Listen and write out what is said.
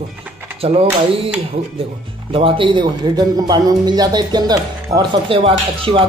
चलो भाई देखो दबाते ही देखो हिडन कंपार्टमेंट मिल जाता है इसके अंदर। और सबसे अच्छी बात।